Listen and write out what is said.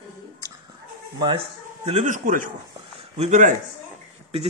Мась, ты любишь курочку? Выбирай.